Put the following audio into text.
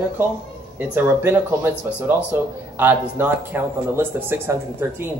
It's a rabbinical mitzvah, so it also does not count on the list of 613.